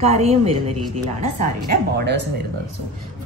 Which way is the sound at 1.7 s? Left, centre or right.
Right.